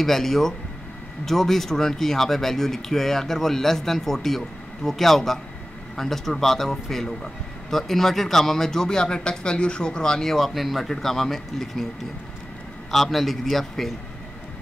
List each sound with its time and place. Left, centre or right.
0.0 s speech: centre
12.9 s speech: centre